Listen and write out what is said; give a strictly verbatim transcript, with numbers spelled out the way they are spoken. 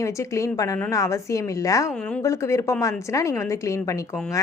வச்சு க்ளீன் பண்ணணும்னு அவசியம் இல்லை. உங்களுக்கு விருப்பமாக இருந்துச்சுன்னா நீங்கள் வந்து க்ளீன் பண்ணிக்கோங்க.